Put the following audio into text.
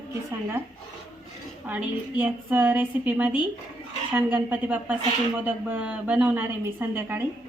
नक्की सांगा. आणि याच रेसिपीमध्ये छान गणपती बाप्पासाठी मोदक बनवणार आहे मी संध्याकाळी.